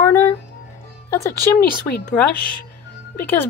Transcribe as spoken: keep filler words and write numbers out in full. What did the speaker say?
Corner, that's a chimney sweep brush, because